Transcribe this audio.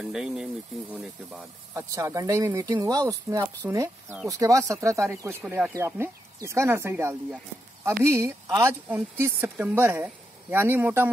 गंडई में मीटिंग होने के बाद। अच्छा, गंडई में मीटिंग हुआ, उसमें आप सुने। हाँ। उसके बाद 17 तारीख को इसको ले आके आपने इसका नर्सरी डाल दिया। अभी आज 29 सितंबर है, यानी मोटा।